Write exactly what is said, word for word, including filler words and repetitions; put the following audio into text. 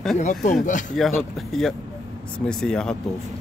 Я готов, да? Я, го- я... В смысле, я готов.